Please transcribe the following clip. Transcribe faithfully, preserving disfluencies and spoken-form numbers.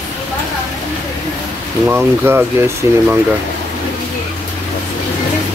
Mangga guys, ini mangga.